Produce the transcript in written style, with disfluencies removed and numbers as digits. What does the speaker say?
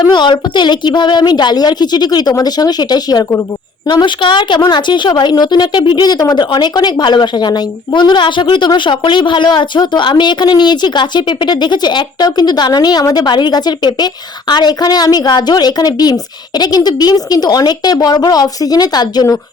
আমি অল্প তেলে কিভাবে আমি ডালিয়ার খিচুড়ি করি তোমাদের সঙ্গে সেটাই শেয়ার করব। নমস্কার, কেমন আছেন সবাই? নতুন একটা ভিডিওতে তোমাদের অনেক অনেক ভালোবাসা জানাই। বন্ধুরা, আশা করি তোমরা সকলেই ভালো আছো। তো আমি এখানে নিয়েছি গাছের পেঁপেটা, দেখেছো একটাও কিন্তু দানা নেই আমাদের বাড়ির গাছের পেঁপে। আর এখানে আমি গাজর, এখানে বিমস, এটা কিন্তু বিমস কিন্তু অনেকটাই বড় বড় অফ সিজনে, তার জন্য।